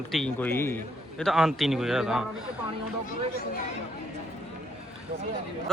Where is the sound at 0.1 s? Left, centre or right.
Centre.